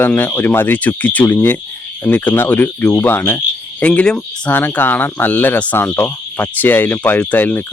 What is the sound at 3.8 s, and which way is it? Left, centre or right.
Speech, centre.